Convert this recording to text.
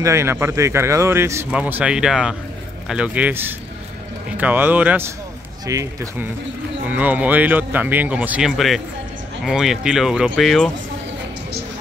En la parte de cargadores vamos a ir a lo que es excavadoras, ¿sí? Este es un nuevo modelo, también como siempre muy estilo europeo.